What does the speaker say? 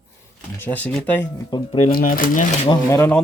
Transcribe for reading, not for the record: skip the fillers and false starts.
Siya, sige tay, ipag-pray lang natin yan. Oh, meron akong